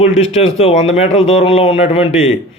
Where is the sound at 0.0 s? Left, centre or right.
Left.